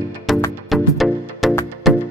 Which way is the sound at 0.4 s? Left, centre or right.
Centre.